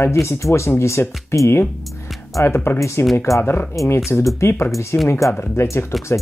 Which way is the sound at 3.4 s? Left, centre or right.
Left.